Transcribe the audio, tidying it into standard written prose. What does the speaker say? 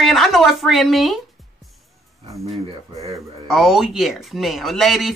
I know what friend means. I mean that for everybody. Oh, yes, ma'am. Ladies,